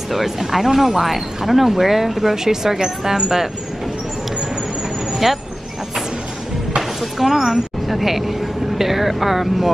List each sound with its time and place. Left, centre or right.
0.1 s speech: centre
5.1 s vehicle: centre
7.0 s a woman's voice: centre